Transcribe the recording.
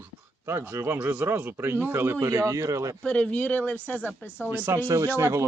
Так же, вам же зразу приїхали, Ну, як, перевірили. Перевірили, все записали. І сам Приїжджала селищний голова.